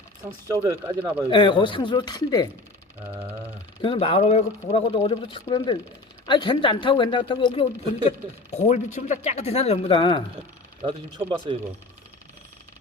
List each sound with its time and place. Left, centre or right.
0.4 s speech: centre
1.3 s speech: centre
3.8 s speech: left
10.8 s speech: centre